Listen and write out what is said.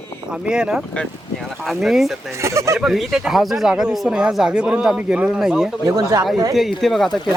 आम्ही आहे ना, आम्ही हा जो जागा दिसतो ना, ह्या जागेपर्यंत आम्ही गेलेलो नाहीये. इथे इथे बघा आता.